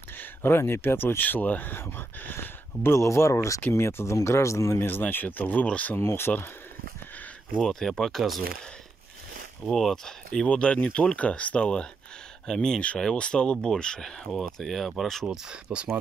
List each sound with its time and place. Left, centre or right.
0.2 s speech: left
3.6 s speech: left
4.8 s speech: left
5.9 s speech: left
7.6 s speech: centre
9.7 s speech: centre
10.5 s speech: left
12.8 s speech: centre
15.2 s speech: centre